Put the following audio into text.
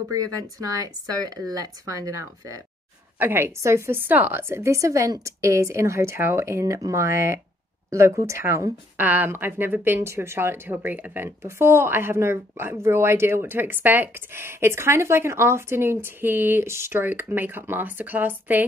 Tilbury event tonight, so let's find an outfit. Okay, so for starts, this event is in a hotel in my local town. I've never been to a Charlotte Tilbury event before. I have no real idea what to expect. It's kind of like an afternoon tea stroke makeup masterclass thing.